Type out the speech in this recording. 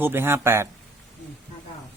ทูบได้58 59